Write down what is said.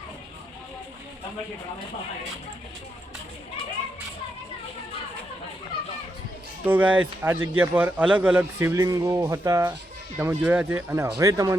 તો ગાઈસ, આ જગ્યા પર અલગ અલગ શિવલિંગો હતા, તમે જોયા છે. અને હવે તમને